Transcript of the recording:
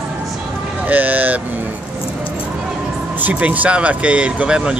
Si pensava che il governo gli